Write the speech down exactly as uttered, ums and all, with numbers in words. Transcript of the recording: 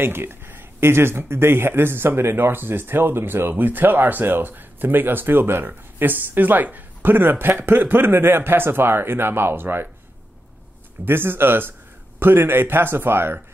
It. It just, they, this is something that narcissists tell themselves. We tell ourselves to make us feel better. It's, it's like putting a, put, putting a damn pacifier in our mouths, right? This is us putting a pacifier.